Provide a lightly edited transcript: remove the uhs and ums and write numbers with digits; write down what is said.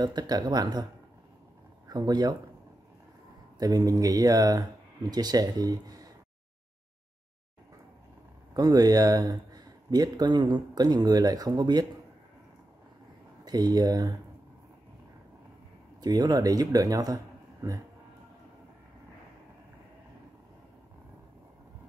Tất cả các bạn thôi, không có dấu. Tại vì mình nghĩ mình chia sẻ thì có người biết, có những người lại không có biết, thì chủ yếu là để giúp đỡ nhau thôi. Này.